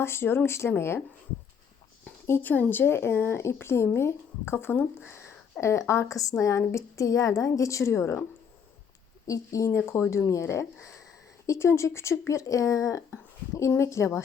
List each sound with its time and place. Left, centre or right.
0.0 s a woman's voice: left
2.2 s speech: left
5.5 s a woman's voice: left
9.2 s a woman's voice: left